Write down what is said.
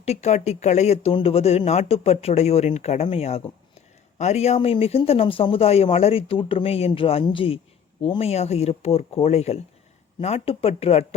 சுட்டிக்காட்டிக் களையத் தூண்டுவது நாட்டுப்பற்றுடையோரின் கடமையாகும். அறியாமை மிகுந்த நம் சமுதாயம் அலறி தூற்றுமே என்று அஞ்சி ஊமையாக இருப்போர் கோழைகள். நாட்டுப்பற்று அற்ற.